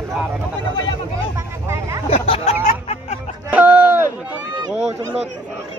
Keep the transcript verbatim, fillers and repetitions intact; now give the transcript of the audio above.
Oh, sumlot.